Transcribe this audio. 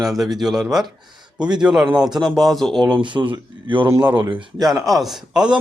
Genelde videolar var. Bu videoların altına bazı olumsuz yorumlar oluyor. Yani az. Az.